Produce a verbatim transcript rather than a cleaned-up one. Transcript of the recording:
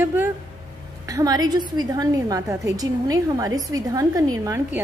जब हमारे जो संविधान निर्माता थे, जिन्होंने हमारे संविधान का निर्माण किया।